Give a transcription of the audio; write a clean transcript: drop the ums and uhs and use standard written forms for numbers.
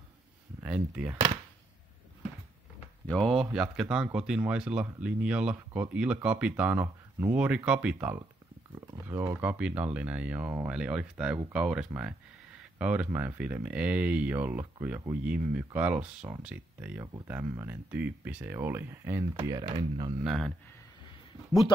En tiedä. Joo, jatketaan kotimaisella linjalla. Il Capitano, nuori Capital. Joo, kapinallinen, joo. Eli oliko tää joku Kaurismäen filmi? Ei ollut, kuin joku Jimmy Carlson sitten, joku tämmönen tyyppi se oli. En tiedä, en ole nähnyt. Mutta